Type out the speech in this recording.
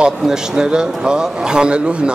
Պատնեշները, հա, հանելու։